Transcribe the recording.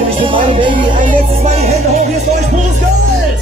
Ich mit meinem Baby ein letztes Mal die Hände hoch, hier ist euch pures Gold!